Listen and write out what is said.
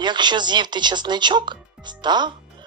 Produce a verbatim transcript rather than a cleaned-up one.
Якщо з'їв ти часничок, став.